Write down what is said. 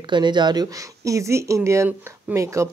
करने जा रही हूँ easy Indian makeup.